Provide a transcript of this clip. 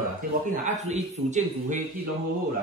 啦，这无要紧啦，啊，伊自建自花去拢好好啦。